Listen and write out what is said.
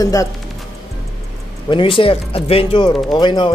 Than that. When we say adventure, okay na.